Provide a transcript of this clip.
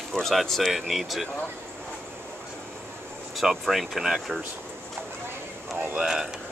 Of course, I'd say it needs it. Subframe connectors, all that.